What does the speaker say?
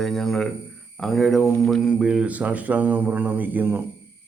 ഞങ്ങൾ അങ്ങയുടെ മുൻപിൽ സാഷ്ടാംഗം പ്രണമിക്കുന്നു.